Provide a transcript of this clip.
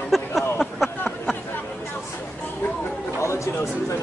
Like, oh, I forgot. I'll let you know as soon as I.